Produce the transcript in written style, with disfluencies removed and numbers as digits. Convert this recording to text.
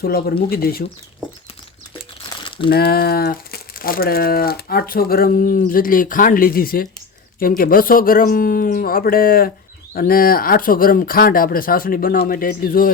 ચૂલા પર મૂકી દઈશું. અને આપણે 800 ગ્રામ જેટલી ખાંડ લીધી છે, કેમ કે 200 ગ્રામ આપણે અને 800 ગ્રામ ખાંડ આપણે સાસણી બનાવવા માટે એટલી જોવે.